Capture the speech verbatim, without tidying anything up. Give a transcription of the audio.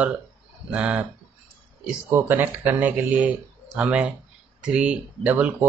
और इसको कनेक्ट करने के लिए हमें थ्री डबल को।